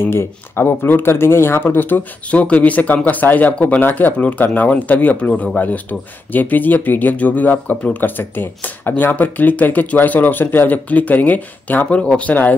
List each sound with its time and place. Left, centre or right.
0.0 s speech: left; by 5.6 s centre
5.6 s speech: left